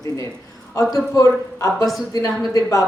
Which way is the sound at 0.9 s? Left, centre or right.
Left.